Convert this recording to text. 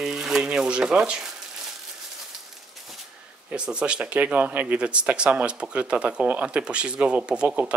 Jej nie używać. Jest to coś takiego, jak widać, tak samo jest pokryta taką antypoślizgową powłoką ta